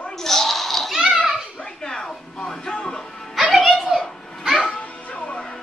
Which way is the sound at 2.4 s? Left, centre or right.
Left.